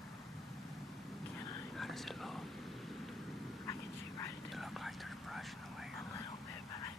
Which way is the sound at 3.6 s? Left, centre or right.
Centre.